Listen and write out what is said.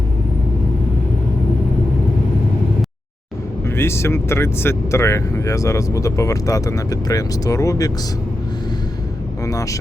8:33. Я зараз буду повертати на підприємство Рубікс. В наше.